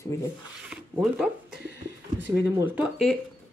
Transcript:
Si vede molto, si vede molto. E